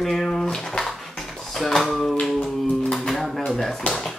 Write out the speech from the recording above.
Now, so y'all know that's not